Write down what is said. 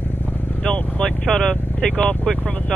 Don't, like, try to take off quick from a stop.